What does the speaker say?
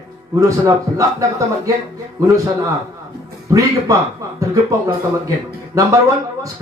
Unosa na·a bilakna gita man·gen, unosa na·a brigipa, dilgipa ong·na gita man·gen. Number 1,